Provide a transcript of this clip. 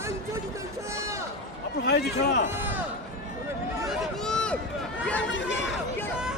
앞으로 가야지, 천아.